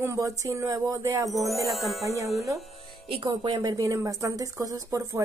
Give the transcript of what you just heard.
Unboxing nuevo de Avon de la campaña 1 y como pueden ver vienen bastantes cosas por fuera.